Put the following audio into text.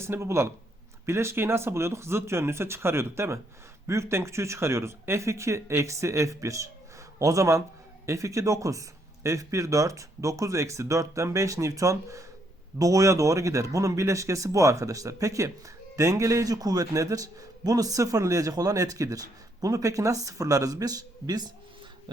Bir bulalım. Bileşkeyi nasıl buluyorduk? Zıt yönlüyse çıkarıyorduk, değil mi? Büyükten küçüğü çıkarıyoruz. F2 eksi F1. O zaman F2 9, F1 4, 9 eksi 4'ten 5 Newton doğuya doğru gider. Bunun bileşkesi bu arkadaşlar. Peki dengeleyici kuvvet nedir? Bunu sıfırlayacak olan etkidir. Bunu peki nasıl sıfırlarız biz? Biz